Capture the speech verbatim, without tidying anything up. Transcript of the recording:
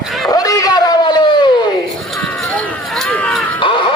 రెడీగా రావాలి. ఆహా.